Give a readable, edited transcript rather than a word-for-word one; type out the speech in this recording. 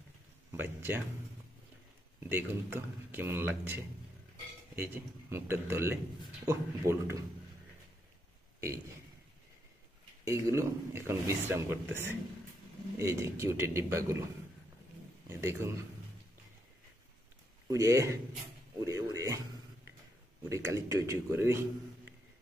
বাচ্চা, দেখুন তো কেমন লাগছে। এই যে মুখটা ধরলে, ও বল্টু। এই যে এইগুলো এখন বিশ্রাম করতেছে। এই যে কিউটের ডিব্বাগুলো দেখুন, উড়ে উড়ে উড়ে উড়ে কালি চই চই করে রে।